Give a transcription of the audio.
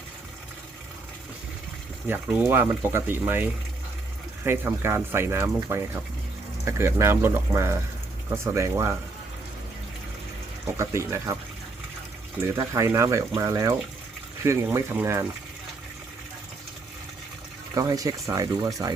อยากรู้ว่ามันปกติไหม ให้ทำการใส่น้ำลงไปครับ ถ้าเกิดน้ำล้นออกมา ก็แสดงว่า ปกตินะครับ หรือถ้าใครน้ำไหลออกมาแล้ว เครื่องยังไม่ทำงาน ก็ให้เช็คสายดูว่าสาย